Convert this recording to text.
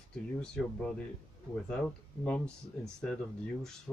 To use your body without mumps instead of the